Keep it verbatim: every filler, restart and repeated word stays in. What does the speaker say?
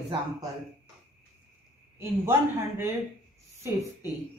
Example, in one hundred fifty.